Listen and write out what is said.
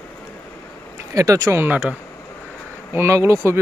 এটা হচ্ছে ওড়নাটা, ওড়নাগুলো খুবই